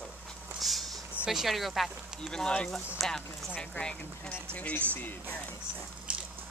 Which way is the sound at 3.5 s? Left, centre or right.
Left.